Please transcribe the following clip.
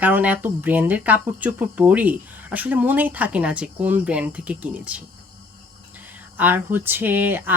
কারণ এত ব্র্যান্ডের কাপড় চোপড় পরি, আসলে মনেই থাকে না যে কোন ব্র্যান্ড থেকে কিনেছি। আর হচ্ছে।